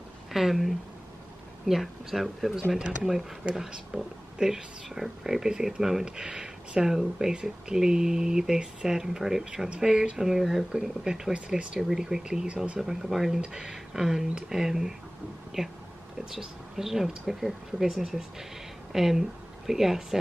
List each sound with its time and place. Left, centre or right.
0.3 s speech: centre
2.8 s speech: centre
11.3 s speech: right
11.9 s a woman's voice: centre